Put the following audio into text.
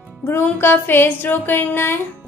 Groom का face draw करना है।